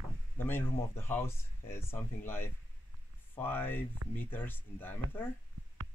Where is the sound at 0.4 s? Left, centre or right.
Centre.